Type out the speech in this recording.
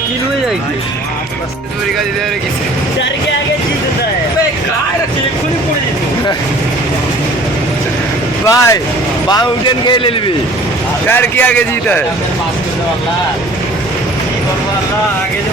কি হয়ে যাইছে? পরীক্ষা দিতে পারে কিসে? डर के आगे जीतता है। ভাই, মাউন্টেন খেয়ে নিবি, डर के आगे जीत है। আগে।